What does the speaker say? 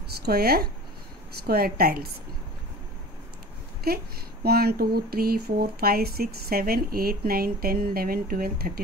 Square square tiles. Okay, 1 2 3 4 5 6 7 8 9 10 11 12 13.